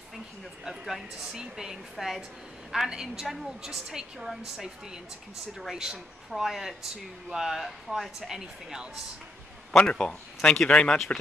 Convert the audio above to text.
Thinking of going to see BeingFed, and in general, just take your own safety into consideration prior to anything else. Wonderful. Thank you very much for